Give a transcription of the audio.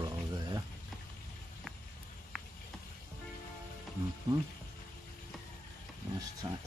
There. Nice tight.